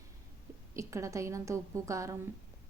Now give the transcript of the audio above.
ఇక్కడ తగినంత ఉప్పు, కారం.